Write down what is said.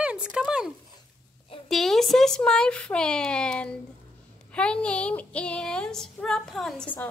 Friends, come on. This is my friend. Her name is Rapunzel.